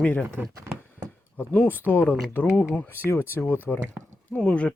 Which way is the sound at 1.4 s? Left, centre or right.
Left.